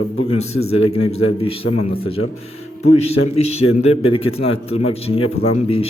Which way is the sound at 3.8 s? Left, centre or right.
Left.